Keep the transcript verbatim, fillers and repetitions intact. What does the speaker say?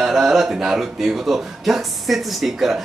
ララってなるっていうことを逆説していくから。